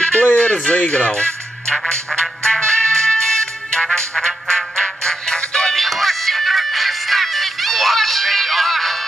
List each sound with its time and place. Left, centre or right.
0.0 s music: centre
0.4 s a sound: left
0.7 s speech: left
2.0 s music: centre
5.8 s music: centre